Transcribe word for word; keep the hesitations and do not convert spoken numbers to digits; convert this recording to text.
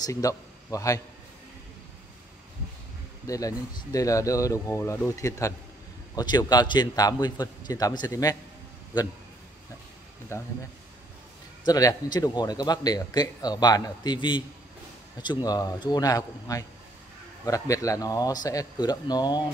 Sinh động và hay. Đây là những đây là đôi đồng hồ là đôi thiên thần, có chiều cao trên tám mươi phân, trên tám mươi xăng ti mét, gần. Đấy, trên tám mươi xăng ti mét. Rất là đẹp. Những chiếc đồng hồ này các bác để ở kệ, ở bàn, ở tivi, nói chung ở chỗ nào cũng hay. Và đặc biệt là nó sẽ cử động, nó.